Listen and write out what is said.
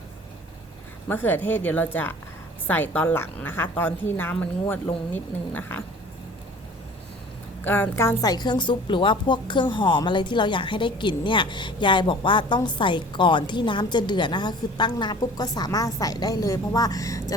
มะเขือเทศเดี๋ยวเราจะใส่ตอนหลังนะคะ ตอนที่น้ำมันงวดลงนิดนึงนะคะ การใส่เครื่องซุปหรือว่าพวกเครื่องหอมอะไรที่เราอยากให้ได้กลิ่นเนี่ย ยายบอกว่าต้องใส่ก่อนที่น้ำจะเดือดนะคะ คือตั้งน้ำปุ๊บก็สามารถใส่ได้เลย เพราะว่าจะ